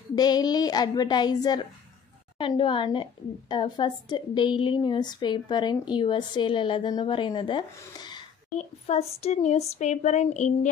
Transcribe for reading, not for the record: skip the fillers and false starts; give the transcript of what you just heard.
Daily advertiser രണ്ടുമാണ് first daily newspaper in USAയിലുള്ളതെന്ന് പറയുന്നത്. First newspaper in India.